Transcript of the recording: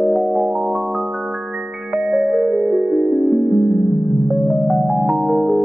(no speech)